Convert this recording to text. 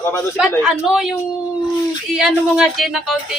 Ba't ano yung i-ano mo nga dyan ng kaunti.